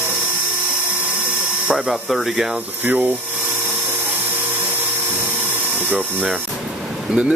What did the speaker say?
Probably about 30 gallons of fuel. We'll go from there. And then